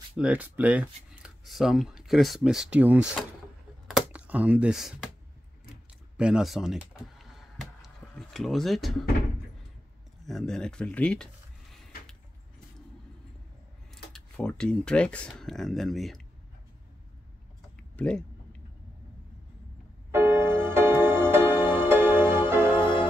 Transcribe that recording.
Let's play some Christmas tunes on this Panasonic. We close it and then it will read 14 tracks, and then we play.